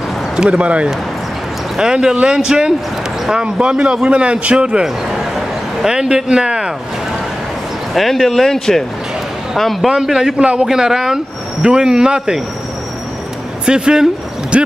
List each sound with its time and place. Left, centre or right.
0.5 s speech: right
1.8 s speech: centre
4.8 s a sound: centre
7.9 s a man's voice: centre
9.8 s speech: centre
10.4 s speech: right
13.7 s speech: right